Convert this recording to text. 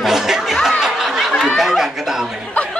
อยู่ใกล้กันก็ตามเลย